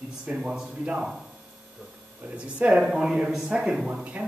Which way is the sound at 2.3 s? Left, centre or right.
Centre.